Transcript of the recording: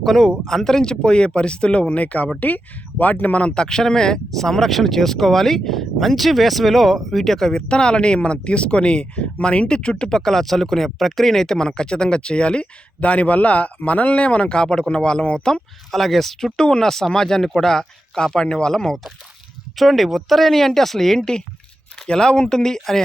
మొక్కలు అంతరించిపోయే పరిస్థితుల్లో ఉన్నాయి కాబట్టి వాటిని మనం తక్షణమే సంరక్షణ చేసుకోవాలి. మంచి వేసవిలో వీటి యొక్క విత్తనాలని మనం తీసుకొని మన ఇంటి చుట్టుపక్కల చల్లుకునే ప్రక్రియను అయితే మనం ఖచ్చితంగా చేయాలి. దానివల్ల మనల్నే మనం కాపాడుకున్న వాళ్ళం అవుతాం, అలాగే చుట్టూ ఉన్న సమాజాన్ని కూడా కాపాడిన వాళ్ళం అవుతాం. చూడండి, ఉత్తరేణి అంటే అసలు ఏంటి, ఎలా ఉంటుంది అనే.